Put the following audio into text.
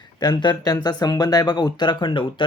त्यानंतर त्यांचा संबंध आहे बघा उत्तराखंड.